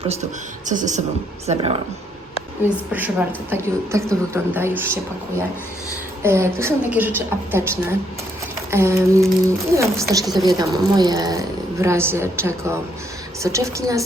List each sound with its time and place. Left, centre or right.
0.7 s a woman's voice: right
2.6 s a woman's voice: centre
6.2 s a woman's voice: centre
10.3 s speech: centre
10.6 s a woman's voice: centre